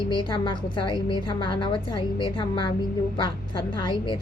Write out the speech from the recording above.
Ime dhammā kusalā, ime dhammā anavajjā, ime dhammā viññuppasatthā, ime